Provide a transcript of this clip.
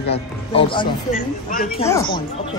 Got Are you filming? The camera's on. Okay.